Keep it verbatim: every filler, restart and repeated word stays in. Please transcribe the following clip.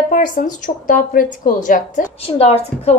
Yaparsanız çok daha pratik olacaktır. Şimdi artık